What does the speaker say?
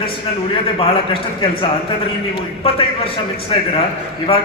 ಇಂಡಸ್ಟ್ರಿನಲ್ಲಿ ಉಳಿಯೋದೇ ಬಹಳ ಕಷ್ಟದ ಕೆಲಸ. ಅಂಥದ್ರಲ್ಲಿ ನೀವು 25 ವರ್ಷ ಮಿಂಚ್ತಾ ಇದ್ದೀರಾ ಇವಾಗ.